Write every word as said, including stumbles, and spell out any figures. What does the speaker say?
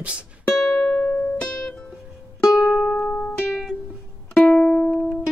Oops.